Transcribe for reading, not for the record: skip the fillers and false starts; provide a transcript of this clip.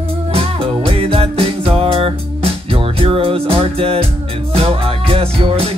with the way that things are. Your heroes are dead, and so I guess you're the